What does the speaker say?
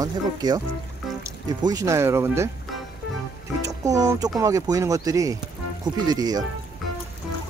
해볼게요. 보이시나요, 여러분들? 되게 조그맣게 보이는 것들이 구피들이에요.